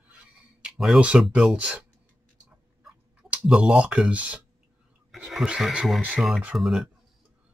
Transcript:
I also built the lockers. Let's push that to one side for a minute.